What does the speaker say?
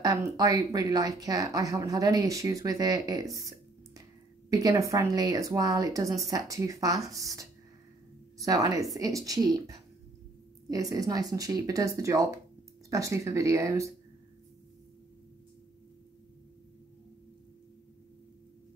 I really like it. I haven't had any issues with it. It's beginner friendly as well. It doesn't set too fast. So, and it's cheap. It's nice and cheap. It does the job, especially for videos.